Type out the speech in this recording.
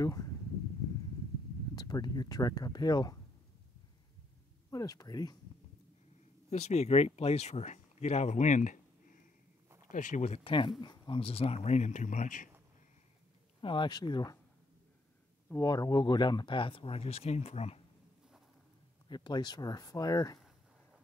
It's a pretty good trek uphill, but it's pretty. This would be a great place for get out of the wind, especially with a tent, as long as it's not raining too much. Well, actually, the water will go down the path where I just came from. Great place for a fire.